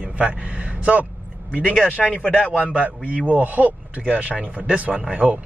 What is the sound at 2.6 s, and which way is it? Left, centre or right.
Speech, right.